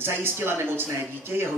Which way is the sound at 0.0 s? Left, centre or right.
Right.